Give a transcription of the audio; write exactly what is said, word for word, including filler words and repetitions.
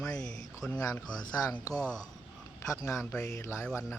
ให้คนงานก่อสร้างก็ พักงานไปหลายวันนะ